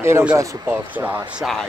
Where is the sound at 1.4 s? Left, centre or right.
Centre.